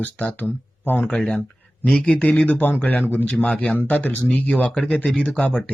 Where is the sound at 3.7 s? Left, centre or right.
Left.